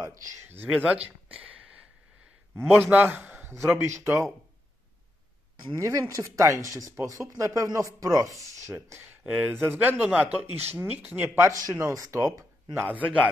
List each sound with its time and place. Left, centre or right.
0.0 s speech: right
0.7 s a sound: centre
2.5 s speech: right
5.8 s speech: right
9.2 s speech: right
9.5 s speech: right
10.6 s speech: right
11.2 s speech: right
12.8 s speech: right